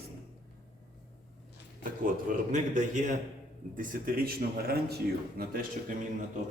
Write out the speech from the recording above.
Так от, виробник дає 10-річну гарантію на те, що камін натоплений.